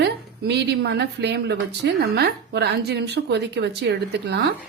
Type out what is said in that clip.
மீடியமான ஃப்ளேம்ல வச்சு நம்ம ஒரு 5 நிமிஷம் கொதிக்க வச்சு எடுத்துக்கலாம்.